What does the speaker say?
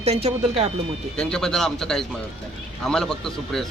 त्यांच्याबद्दल काय आपलं मत आहे? त्यांच्याबद्दल आमचं काहीच मत नाही. आम्हाला फक्त सुप्रिया.